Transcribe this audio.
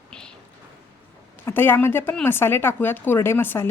आता यामध्ये आपण मसाले टाकूयात, कोरडे मसाले.